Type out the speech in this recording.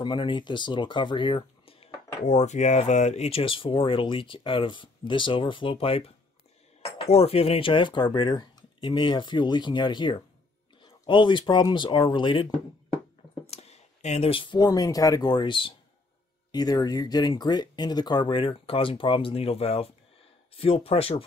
From underneath this little cover here, or if you have a HS4, it'll leak out of this overflow pipe, or if you have an HIF carburetor, you may have fuel leaking out of here. All these problems are related, and there's four main categories. Either you're getting grit into the carburetor, causing problems in the needle valve, fuel pressure